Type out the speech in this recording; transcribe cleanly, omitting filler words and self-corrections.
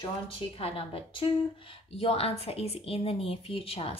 Drawn to card number 2, your answer is in the near future.